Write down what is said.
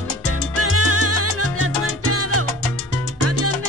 Muy temprano te has marchado, adiós.